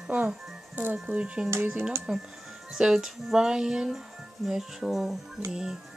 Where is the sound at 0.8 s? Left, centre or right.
Right; by 5.1 s centre.